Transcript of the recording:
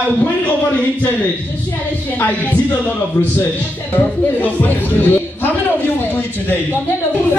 I went over the internet. Je suis allé sur Internet. I Did a lot of research. J'ai fait beaucoup de recherches. How many of you will do it today? Combien de vous?